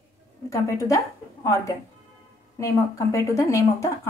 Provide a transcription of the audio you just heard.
Compared to the organ name, compared to the name of the